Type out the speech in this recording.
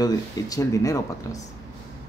Eché el dinero para atrás.